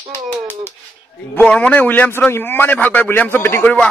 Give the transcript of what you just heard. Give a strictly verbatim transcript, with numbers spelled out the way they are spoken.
বৰ্মনে উইলিয়ামছনক ইমানেই ভাল পায়, উইলিয়ামছন বেটিং কৰিব।